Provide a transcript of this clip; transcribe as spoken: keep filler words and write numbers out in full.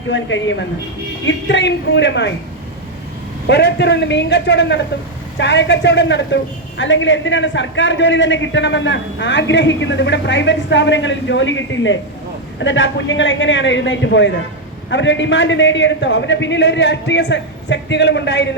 ാൻ കഴിയുമെന്ന്. ഇത്രയും ക്രൂരമായി ഓരോരുത്തരും മീൻ കച്ചവടം നടത്തും, ചായ കച്ചവടം നടത്തും, അല്ലെങ്കിൽ എന്തിനാണ് സർക്കാർ ജോലി തന്നെ കിട്ടണമെന്ന് ആഗ്രഹിക്കുന്നത്? ഇവിടെ പ്രൈവറ്റ് സ്ഥാപനങ്ങളിൽ ജോലി കിട്ടില്ലേ? എന്നിട്ട് ആ കുഞ്ഞുങ്ങൾ എങ്ങനെയാണ് എഴുന്നേറ്റ് പോയത്? അവരുടെ ഡിമാൻഡ് നേടിയെടുത്തോ? അവരുടെ പിന്നിൽ ഒരു രാഷ്ട്രീയ ശ- ശക്തികളും ഉണ്ടായിരുന്നില്ല.